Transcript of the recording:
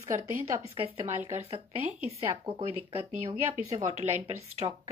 करते हैं तो आप इसका इस्तेमाल कर सकते हैं, इससे आपको कोई दिक्कत नहीं होगी। आप इसे वाटर लाइन पर स्ट्रोक।